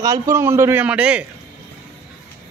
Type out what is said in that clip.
கற்பூரம் கொண்டு வருவியா மாடே?